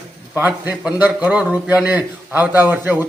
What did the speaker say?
5થી 15 કરોડ રૂપિયાની આવતા વર્ષે.